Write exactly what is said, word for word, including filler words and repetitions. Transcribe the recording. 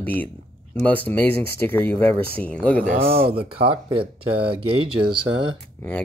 Be the most amazing sticker you've ever seen. Look at this. Oh, the cockpit uh, gauges, huh? Yeah.